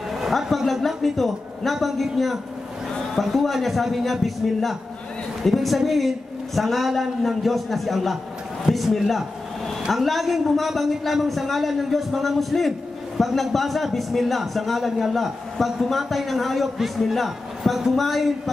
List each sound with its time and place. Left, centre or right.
0.1 s a sound: centre
0.5 s a man's voice: centre
15.5 s a man's voice: centre